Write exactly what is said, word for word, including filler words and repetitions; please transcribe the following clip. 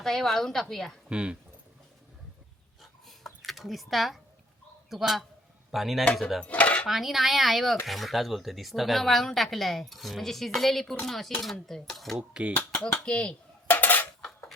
आता हे वाळून टाकूया. हम्म. दिसता तुका? पाणी नाही दिसत हा. पाणी नाही आहे बघ. हा, मग ताच बोलतोय, दिसता काय? पूर्ण वाळून टाकलंय, म्हणजे शिजलेली पूर्ण अशी म्हणतोय. ओके. ओके.